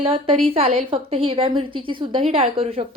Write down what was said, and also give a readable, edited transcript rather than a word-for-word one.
तरी चालेल, फक्त हिरव्या मिरचीची सुद्धा ही डाळ करू शकतो.